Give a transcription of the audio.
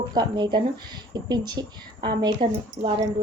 ఒక్క మేకను ఇప్పించి ఆ మేకను వారం.